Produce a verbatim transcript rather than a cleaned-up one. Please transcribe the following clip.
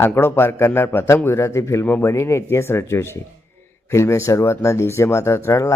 આંકડો પાર કરનાર પ્રથમ ગુજરાતી ફિલ્મ બનીને ઇતિહાસ રચ્યો છે. ફિલ્મે શરૂઆતના દિવસે માત્ર ત્રણ લાખ.